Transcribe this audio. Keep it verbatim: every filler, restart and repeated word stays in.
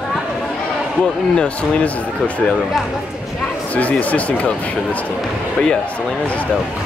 Well, no, Salinas is the coach for the other one. So he's the assistant coach for this team. But yeah, Salinas is dope.